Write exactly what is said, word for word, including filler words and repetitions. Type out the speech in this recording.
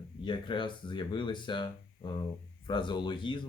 Якраз з'явилися е, фразеологізм.